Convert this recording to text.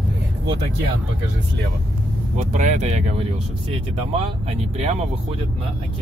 Вот океан покажи слева. Вот про это я говорил, что все эти дома, они прямо выходят на океан.